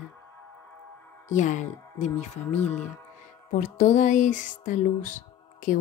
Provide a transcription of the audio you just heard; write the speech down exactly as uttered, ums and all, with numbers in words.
Y al de mi familia, por toda esta luz que